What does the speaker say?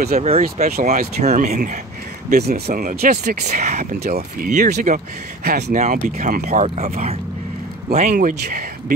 Was a very specialized term in business and logistics up until a few years ago, has now become part of our language.